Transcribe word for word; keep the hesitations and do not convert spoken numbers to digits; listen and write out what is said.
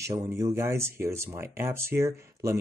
Showing you guys, here's my apps here. Let me